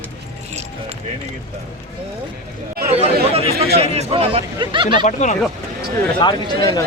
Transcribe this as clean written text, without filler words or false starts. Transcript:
చిన్న పట్టుకున్నాను.